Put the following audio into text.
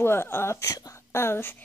Up of.